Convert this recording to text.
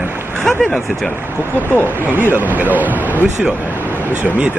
カメラの設置がね、ここと、今見えたと思うけど、後ろね、後ろ見えて